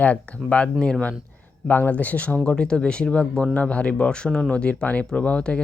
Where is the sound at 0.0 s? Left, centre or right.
Centre.